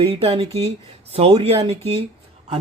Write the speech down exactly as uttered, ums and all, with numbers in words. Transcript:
వేయటానికి, శౌర్యానికి.